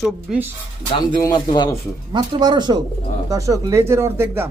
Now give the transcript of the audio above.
24। দাম দেবো মাত্র 1200। মাত্র 1200। দর্শক, লেজের অর্ধেক দাম।